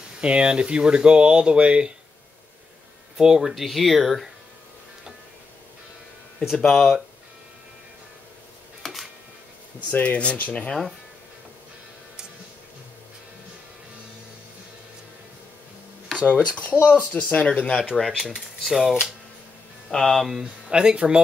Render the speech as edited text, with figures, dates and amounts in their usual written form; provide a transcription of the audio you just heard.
And if you were to go all the way forward to here, it's about, let's say, an inch and a half. So it's close to centered in that direction. So I think for most